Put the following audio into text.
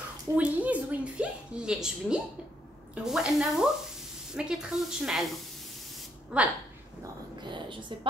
واللي زوين فيه، اللي عجبني، هو انه ما كيتخلطش مع الماء. Voilà، donc je sais pas.